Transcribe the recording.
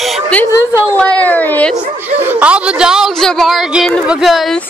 This is hilarious. All the dogs are barking because.